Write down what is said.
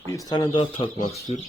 Bir tane daha takmak istiyorum.